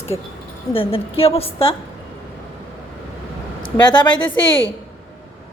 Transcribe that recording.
দেন দেন কি অবস্থা, ব্যথা পাইতেছি।